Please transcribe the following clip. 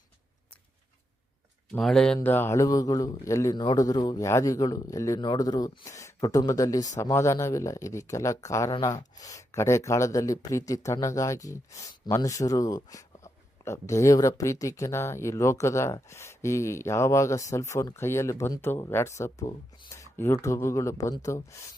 ಮಳೆಯಿಂದ ಅಳುವುಗಳು, ಎಲ್ಲಿ ನೋಡಿದ್ರು ವ್ಯಾಧಿಗಳು, ಎಲ್ಲಿ ನೋಡಿದ್ರು ಕುಟುಂಬದಲ್ಲಿ ಸಮಾಧಾನವಿಲ್ಲ. ಇದಕ್ಕೆಲ್ಲ ಕಾರಣ ಕಡೆ ಕಾಲದಲ್ಲಿ ಪ್ರೀತಿ ತಣ್ಣಗಾಗಿ ಮನುಷ್ಯರು ದೇವರ ಪ್ರೀತಿಕಿನ ಈ ಲೋಕದ ಈ ಯಾವಾಗ ಸೆಲ್ ಫೋನ್ ಕೈಯಲ್ಲಿ ಬಂತು, ವ್ಯಾಟ್ಸಪ್ಪು, ಯೂಟ್ಯೂಬುಗಳು ಬಂತು.